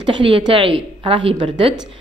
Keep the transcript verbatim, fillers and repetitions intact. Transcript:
التحلية تاعي راهي بردت.